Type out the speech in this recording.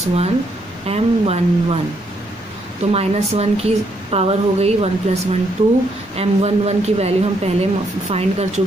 1 m11। तो -1 की पावर हो गई 1 + 1 2, m11 की वैल्यू हम पहले फाइंड कर चुके।